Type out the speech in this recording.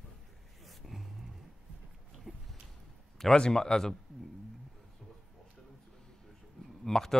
Ja, weiß ich mal, also macht